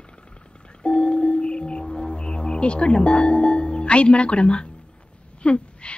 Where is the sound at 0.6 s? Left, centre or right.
Left.